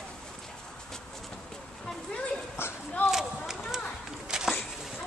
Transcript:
I'm really no, I'm not.